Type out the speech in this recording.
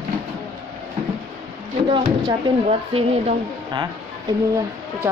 Ini dong, ucapin buat sini dong. Hah? Ininya, ucapin.